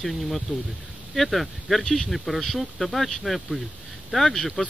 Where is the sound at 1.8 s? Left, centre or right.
Centre.